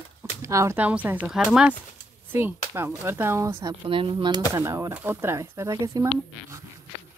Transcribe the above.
Ahorita vamos a deshojar más. Sí, vamos, ahorita vamos a ponernos manos a la obra otra vez, ¿verdad que sí, mamá?